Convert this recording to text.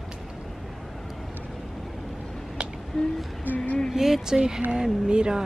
ये चाहिँ है मेरा।